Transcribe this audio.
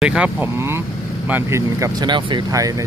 สวัสดีครับผม มานพินกับ Channel ฟิลไทยใน